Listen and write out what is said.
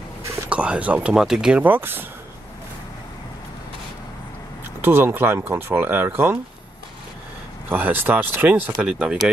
Car has automatic gearbox, two-zone climate control aircon. Car has touchscreen, satellite navigation.